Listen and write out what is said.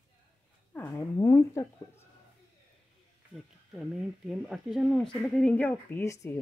Ah, é muita coisa. E aqui também tem... Aqui já não sei, mas tem de alpiste.